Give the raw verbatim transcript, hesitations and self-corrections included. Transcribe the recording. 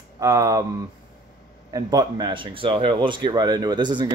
um, and button mashing. So here, we'll just get right into it. This isn't